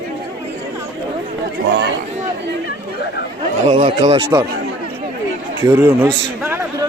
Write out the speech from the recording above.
Vay. Evet arkadaşlar. Görüyorsunuz.